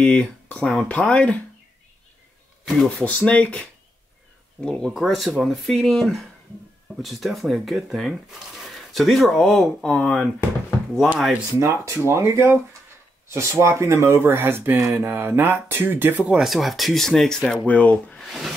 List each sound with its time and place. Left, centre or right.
0.0 s speech: centre
2.6 s speech: centre
3.1 s speech: centre
4.9 s speech: centre
11.0 s speech: centre
11.6 s speech: right
16.3 s speech: centre
17.6 s speech: centre
18.2 s a sound: centre